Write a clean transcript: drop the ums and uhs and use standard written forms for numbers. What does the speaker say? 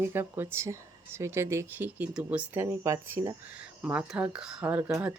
Makeup করছে, সেটা দেখি, কিন্তু বসতে আমি পারছি না। মাথা ঘাড় গা হাত।